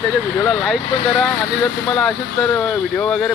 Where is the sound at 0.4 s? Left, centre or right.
Centre.